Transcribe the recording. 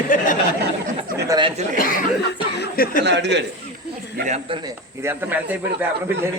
ఎంత న్యాచురల్ అలా అడిగాడు. ఇది ఎంత మెల్ట్ అయిపోయాడు పేపర్ బిల్.